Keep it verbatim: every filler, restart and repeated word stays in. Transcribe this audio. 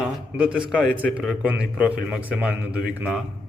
Дотискаю цей привіконний профіль максимально до вікна.